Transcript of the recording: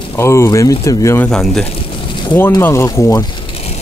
어우, 맨 밑에 위험해서 안 돼. 공원만 가, 공원.